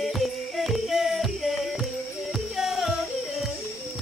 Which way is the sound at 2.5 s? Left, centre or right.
Centre.